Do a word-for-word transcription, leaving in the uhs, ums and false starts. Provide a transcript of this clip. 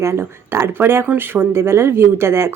গেল। তারপরে এখন সন্ধেবেলার ভিউটা দেখো।